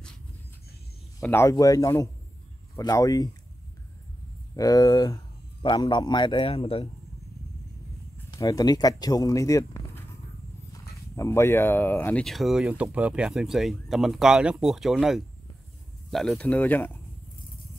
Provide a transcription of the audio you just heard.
បណ្ដោយវែងដល់នោះបណ្ដោយ5 10ម៉ែត្រអីមើលទៅហើយតនេះកាច់ជ្រុងនេះទៀតដើម្បីអានេះឈើយើងទុកប្រើប្រាស់ផ្សេងផ្សេងតែមិនកលអញ្ចឹងពោះចូលនៅដាក់លើធ្នើអញ្ចឹង។